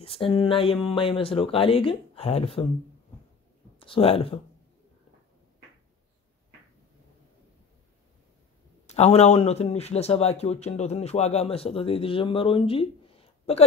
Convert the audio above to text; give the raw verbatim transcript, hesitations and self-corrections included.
የጸና የማይመስለው ቃሌ ግን አያልፍም፣ እሱ አያልፍም። አሁን አሁን ነው ትንሽ ለሰባኪዎች እንደው ትንሽ ዋጋ መሰጠት የተጀመረው እንጂ።